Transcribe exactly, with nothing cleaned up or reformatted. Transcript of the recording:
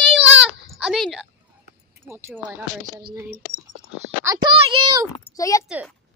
Eli! I mean, well, too late. I already said his name. I caught you! So you have to.